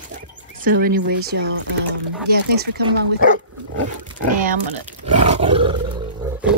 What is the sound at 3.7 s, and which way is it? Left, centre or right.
Speech, right.